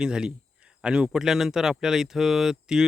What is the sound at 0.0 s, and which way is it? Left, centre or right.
Speech, centre.